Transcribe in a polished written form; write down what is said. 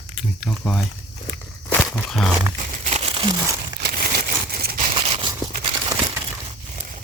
เจ้ากอย ขาวๆ